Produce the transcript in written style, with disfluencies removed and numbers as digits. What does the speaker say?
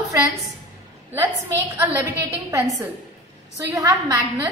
Friends, let's make a levitating pencil. So you have magnet.